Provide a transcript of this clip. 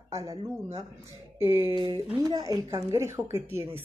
A la luna. Mira el cangrejo que tienes.